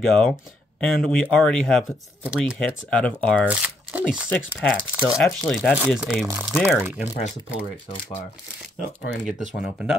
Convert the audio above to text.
Go. And we already have 3 hits out of our only 6 packs. So actually, that is a very impressive pull rate so far. So we're going to get this one opened up.